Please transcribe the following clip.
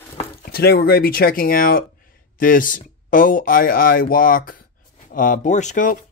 Today we're going to be checking out this OiiOak Borescope.